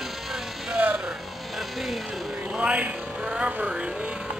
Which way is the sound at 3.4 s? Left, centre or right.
Right.